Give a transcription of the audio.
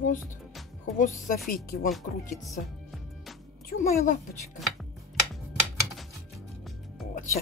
Хвост Софийки вон крутится. Чё моя лапочка? Вот сейчас.